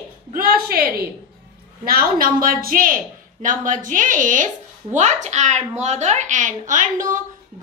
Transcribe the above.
Grocery. Now number J. Number J is, what are mother and Annu